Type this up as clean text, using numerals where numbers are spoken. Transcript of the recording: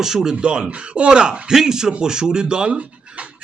পশুর দল, ওরা হিংস্র পশুর দল।